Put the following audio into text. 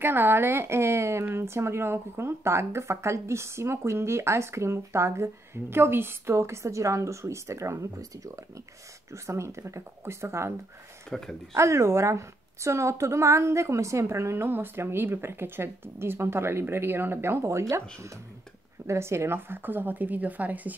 Canale e siamo di nuovo qui con un tag, fa caldissimo, quindi Ice Cream Book Tag che ho visto che sta girando su Instagram in questi giorni, giustamente perché con questo caldo. Fa caldissimo. Allora, sono 8 domande, come sempre noi non mostriamo i libri perché c'è di smontare la libreria, non ne abbiamo voglia. Assolutamente. Della serie, no, cosa fate i video a fare se si